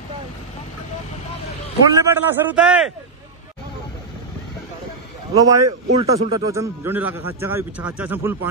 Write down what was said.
कौन ले बैठना शुरू ते। लो भाई उल्टा सुल्टा टोचन जोनी राखा खाचा का पीछे खाचा इसमें फुल पानी।